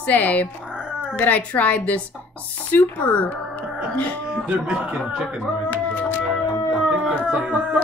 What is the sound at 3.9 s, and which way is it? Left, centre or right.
Music, left.